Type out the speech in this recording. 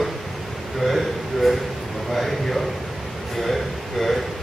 Good, good. Babae, heel. Good, good.